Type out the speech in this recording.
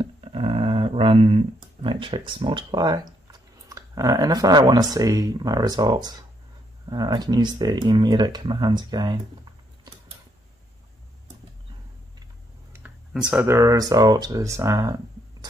Run matrix multiply. And if I want to see my results, I can use the medit commands again. And so the result is